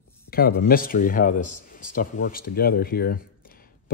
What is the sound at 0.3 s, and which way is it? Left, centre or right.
Speech, left.